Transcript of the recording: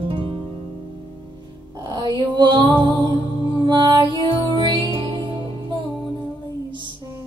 Are you warm? Are you real, Mona Lisa?